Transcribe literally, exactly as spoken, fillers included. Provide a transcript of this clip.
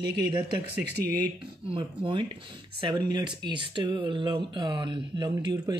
लेके इधर तक sixty eight point seven minutes east longitude पर।